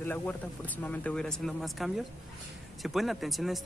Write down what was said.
De la huerta. Próximamente voy a ir haciendo más cambios. Si ponen atención a este